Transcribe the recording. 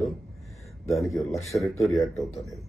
దానికి 1,00,000 రెట్లు రియాక్ట్ అవుతాను నేను.